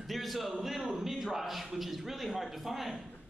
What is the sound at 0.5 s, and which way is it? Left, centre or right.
A man's voice, centre.